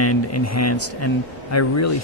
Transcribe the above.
And enhanced, and I really